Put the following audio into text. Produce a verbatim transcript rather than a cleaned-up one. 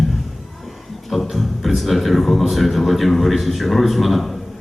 От председателя Верховного Совета Владимира Борисовича Гройсмана.